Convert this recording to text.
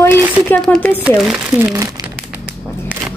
Foi isso que aconteceu, sim.